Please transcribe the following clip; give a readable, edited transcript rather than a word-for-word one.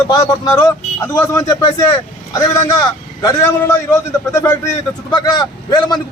బాధపడుతున్నారు. అందుకోసం అని చెప్పేసి అదేవిధంగా గడివేములలో ఈ రోజు ఇంత పెద్ద ఫ్యాక్టరీ, చుట్టుపక్కల వేల మంది.